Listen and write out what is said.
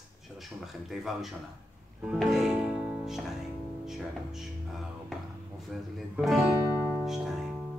שרשום לכם, תיבה ראשונה. A, 2, 3, 4, עובר ל-D, 2.